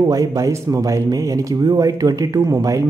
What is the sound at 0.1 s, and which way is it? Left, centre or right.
A man's voice, right.